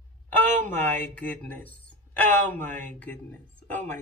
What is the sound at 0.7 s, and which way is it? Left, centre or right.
Speech, centre.